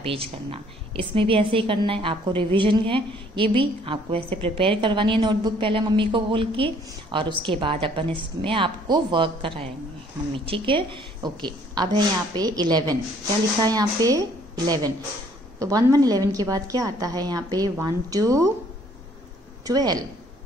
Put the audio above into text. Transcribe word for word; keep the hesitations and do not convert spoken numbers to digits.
Page करना। इसमें भी ऐसे ही करना है आपको, रिवीजन है ये भी आपको ऐसे प्रिपेयर करवानी है नोटबुक पहले मम्मी को बोल के, और उसके बाद अपन इसमें आपको वर्क कराएंगे मम्मी, ठीक है। ओके, अब है यहाँ पे इलेवन, क्या लिखा है यहाँ पे इलेवन। तो one one eleven के बाद क्या आता है यहाँ पे one two twelve.